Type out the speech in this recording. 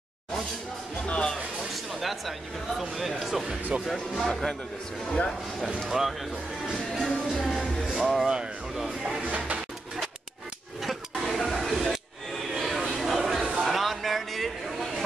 Why don't you sit on that side and you can film it in? It's okay. It's okay. I can handle this. Yeah? Yeah. Around here is okay. All right, hold on. Non-marinated.